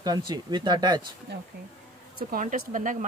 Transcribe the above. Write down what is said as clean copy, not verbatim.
Kanchi with attach. Okay, so contrast ಬಂದಾಗ.